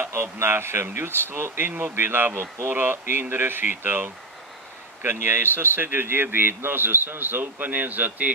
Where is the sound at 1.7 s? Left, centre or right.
Right.